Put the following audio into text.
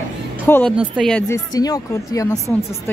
Холодно стоять здесь тенек. Вот я на солнце стою.